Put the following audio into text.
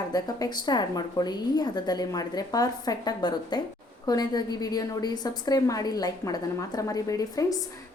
ಅರ್ಧ cup extra add ಮಾಡ್ಕೊಳ್ಳಿ. ಈ ಹದದಲ್ಲಿ ಮಾಡಿದರೆ ಪರ್ಫೆಕ್ಟಾಗಿ ಬರುತ್ತೆ. ಕೊನೆಯದಾಗಿ ವಿಡಿಯೋ ನೋಡಿ, ಸಬ್ಸ್ಕ್ರೈಬ್ ಮಾಡಿ, ಲೈಕ್ ಮಾಡೋದನ್ನು ಮಾತ್ರ ಮರಿಬೇಡಿ ಫ್ರೆಂಡ್ಸ್.